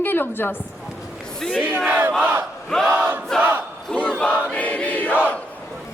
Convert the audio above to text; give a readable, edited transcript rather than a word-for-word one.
Engel olacağız. Sinema ranta kurban ediyor.